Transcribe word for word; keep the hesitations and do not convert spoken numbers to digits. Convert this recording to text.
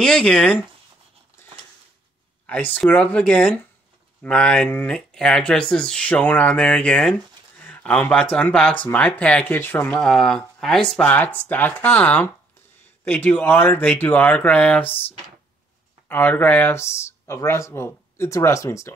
Again. I screwed up again. My address is shown on there again. I'm about to unbox my package from uh, highspots dot com. They do auto, they do autographs, autographs of wrestling. Well, it's a wrestling store.